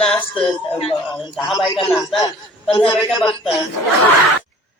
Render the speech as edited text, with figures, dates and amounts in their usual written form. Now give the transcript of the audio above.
असतं, 10 बायका नाचतात, 15 बायका बघतात.